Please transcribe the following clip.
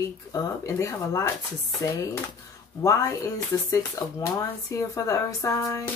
Up, and they have a lot to say. Why is the Six of Wands here for the earth sign?